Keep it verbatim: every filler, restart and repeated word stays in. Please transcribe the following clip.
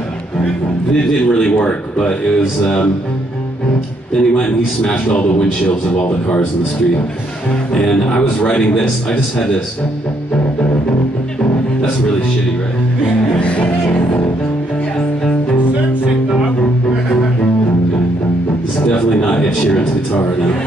It didn't really work, but it was, um, then he went and he smashed all the windshields of all the cars in the street. And I was writing this. I just had this. That's really shitty, right? It's definitely not Ed Sheeran's guitar now.